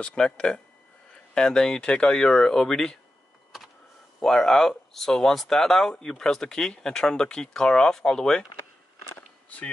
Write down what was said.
Disconnect it, and then you take out your OBD wire out. So once that out, you press the key and turn the key car off all the way. So you